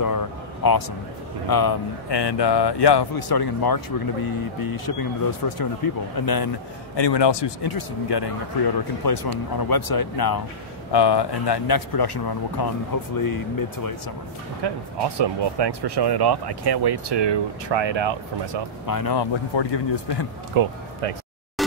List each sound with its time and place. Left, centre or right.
0.0 s vehicle: left
1.5 s a man's voice: left
7.0 s a man's voice: left
14.6 s speech: right
18.9 s a man's voice: left
20.5 s speech: right
21.0 s speech: right
21.6 s a sound: centre